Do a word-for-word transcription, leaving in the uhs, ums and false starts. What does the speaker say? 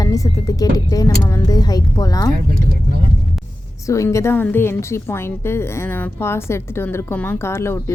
தண்ணி சத்தத்தை கேட்டுக்கிட்டே நம்ம வந்து ஹைக் போகலாம். ஸோ இங்கே தான் வந்து entry point. Pass எடுத்துகிட்டு வந்திருக்கோமா, காரில் ஒட்டி.